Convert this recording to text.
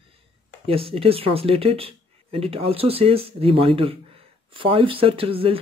Yes, it is translated, and it also says reminder, 5 search results.